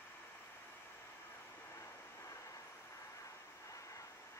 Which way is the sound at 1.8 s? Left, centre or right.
Left.